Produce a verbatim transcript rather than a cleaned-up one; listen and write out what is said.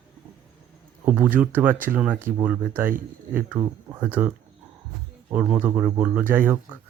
ও বুঝে উঠতে পারছিল না কি বলবে, তাই একটু হয়তো ওর মতো করে বললো। যাই হোক।